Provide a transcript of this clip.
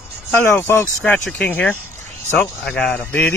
Hello folks, Scratcher King here. So I got a video.